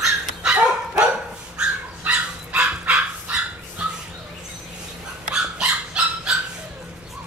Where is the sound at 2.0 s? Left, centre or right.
Centre.